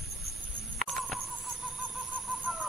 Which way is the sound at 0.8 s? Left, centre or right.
Centre.